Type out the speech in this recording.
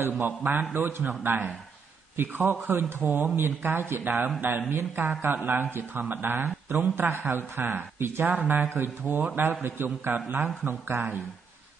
មកបានដូច្នោះដែរ។ ភិក្ខុឃើញធម៌មានកាយជាដើមដែលមានការកើតឡើងជាធម្មតា ទ្រង់ត្រាស់ហៅថា ពិចារណាឃើញធម៌ដែលប្រជុំកើតឡើងក្នុងកាយ។